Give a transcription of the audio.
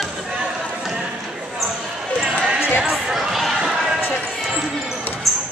Chips.